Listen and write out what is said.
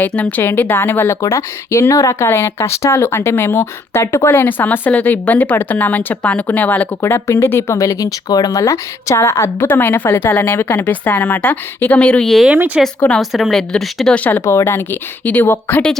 ప్రయత్నం చేయండి. దానివల్ల కూడా ఎన్నో రకాలైన కష్టాలు, అంటే మేము తట్టుకోలేని సమస్యలతో ఇబ్బంది పడుతున్నామని చెప్పి అనుకునే వాళ్ళకు కూడా పిండి దీపం వెలిగించుకోవడం వల్ల చాలా అద్భుతమైన ఫలితాలు అనేవి కనిపిస్తాయన్నమాట. ఇక మీరు ఏమి చేసుకునే అవసరం లేదు దృష్టి దోషాలు పోవడానికి. ఇది ఒక్కటి.